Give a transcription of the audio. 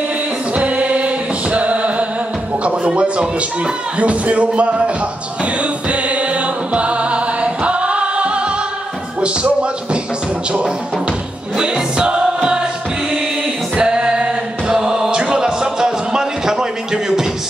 Oh, come on, the words are on the screen. You fill my heart. You fill my heart with so much peace and joy. With so much peace and joy. Do you know that sometimes money cannot even give you peace?